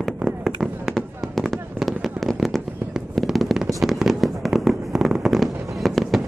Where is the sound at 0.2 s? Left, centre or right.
Centre.